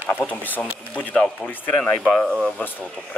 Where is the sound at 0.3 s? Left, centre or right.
Left.